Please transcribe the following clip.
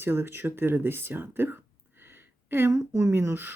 4, М у мінус.